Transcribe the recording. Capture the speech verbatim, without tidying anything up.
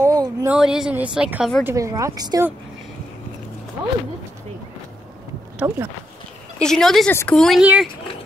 Old. No, it isn't. It's like covered with rocks still. What was this thing? Don't know. Did you know there's a school in here?